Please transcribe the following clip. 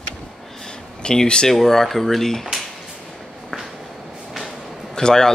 Can you sit where I could really? Because I got